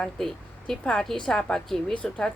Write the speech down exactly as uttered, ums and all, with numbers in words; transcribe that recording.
นติ ทิพาทิชาปกิวิสุทธ